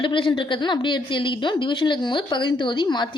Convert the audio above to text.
Multiplication இருக்கிறதுனா அப்படியே எடுத்து எழுதிக்கிட்டோம். டிவிஷனில் இருக்கும்போது பகுதி தொகுதி மாற்றி.